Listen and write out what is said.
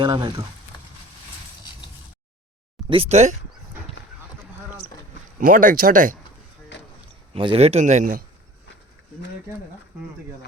गेला नाही तो. दिसतोय? मोठा आहे, छोटा आहे? म्हणजे भेटून जाईल मग.